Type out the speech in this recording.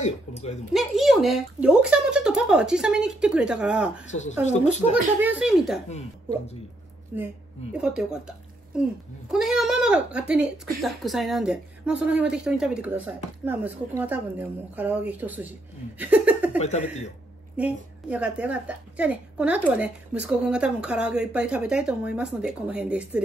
いよ、このくらいでも。ね、いいよね。で、大きさもちょっとパパは小さめに切ってくれたから、そうそうそう。息子が食べやすいみたい。うん。ほら。ね。うん。よかったよかった。うん。この辺はママが勝手に作った副菜なんで、まあその辺は適当に食べてください。まあ息子くんは多分ね、もう唐揚げ一筋。うん。いっぱい食べていいよ。ね、よかったよかった。じゃあね、この後はね、息子くんが多分唐揚げをいっぱい食べたいと思いますので、この辺で失礼。